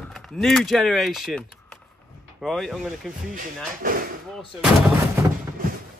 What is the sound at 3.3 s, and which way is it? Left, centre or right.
Speech, right.